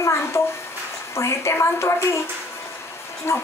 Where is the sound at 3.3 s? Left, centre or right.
Left.